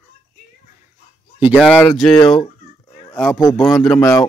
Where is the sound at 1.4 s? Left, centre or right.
Centre.